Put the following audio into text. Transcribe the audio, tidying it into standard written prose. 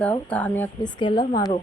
দাও। তা আমি এক পিস খেলাম। আরও।